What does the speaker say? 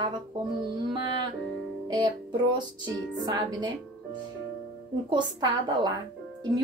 Como uma prosti, sabe, né? Encostada lá. Em